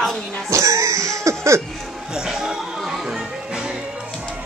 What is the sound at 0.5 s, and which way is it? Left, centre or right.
Cough, right.